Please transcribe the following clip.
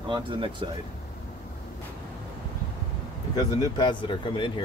On to the next side. Because the new pads that are coming in here